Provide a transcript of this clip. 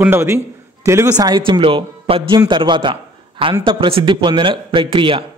11వది, తెలుగు సాహిత్యంలో పద్యం తర్వాత అంత ప్రసిద్ధి పొందిన ప్రక్రియ.